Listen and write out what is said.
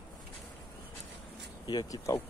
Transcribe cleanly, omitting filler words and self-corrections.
E aqui tá o